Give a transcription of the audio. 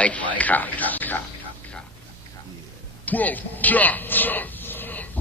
Cops. 12 shots.